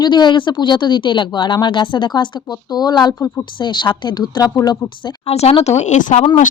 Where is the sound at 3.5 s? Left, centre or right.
Left.